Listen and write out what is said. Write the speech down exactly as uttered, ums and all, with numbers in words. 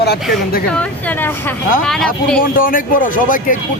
আটকেবেন দেখেন। সমস্যা নাই। হ্যাঁ, আপুর মনটা অনেক বড়, সবাই কেক।